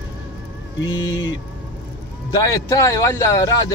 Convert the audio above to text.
I da je taj valjda Rade.